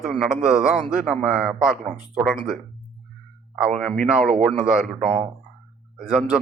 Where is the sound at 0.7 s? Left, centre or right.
Centre.